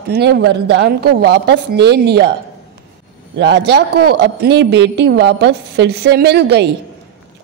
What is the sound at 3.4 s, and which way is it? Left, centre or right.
Speech, right.